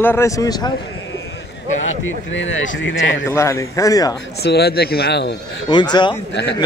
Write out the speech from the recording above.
الرئيس وين شحال؟ عاطين 22. تبارك الله عليك. هانيه. صور هذاك معاهم. وانت؟